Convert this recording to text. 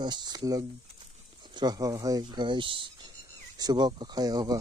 लग रहा है गाइस, सुबह का खाया हुआ।